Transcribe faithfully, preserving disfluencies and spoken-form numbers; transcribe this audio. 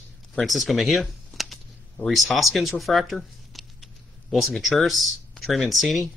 Francisco Mejia, Rhys Hoskins refractor, Willson Contreras, Trey Mancini.